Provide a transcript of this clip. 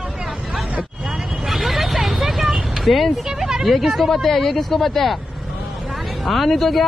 Sense ये किसको बताया, ये किसको बताया? हाँ नहीं तो क्या।